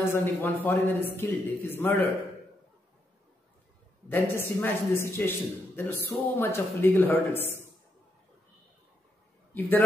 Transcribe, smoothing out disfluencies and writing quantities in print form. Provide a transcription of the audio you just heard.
And if one foreigner is killed, if he is murdered, then just imagine the situation. There are so much of legal hurdles. If there